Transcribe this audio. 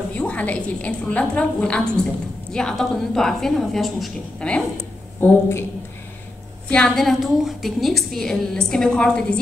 View هنلاقي فيه ال inferolateral وال anteroseptal، دي أعتقد ان انتوا عارفينها ما فيهاش مشكلة، تمام؟ Okay. في عندنا two techniques في ال ischemic heart disease.